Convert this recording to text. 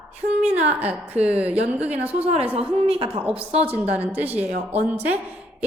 흥미나 그 연극이나 소설에서 흥미가 다 없어진다는 뜻이에요. 언제?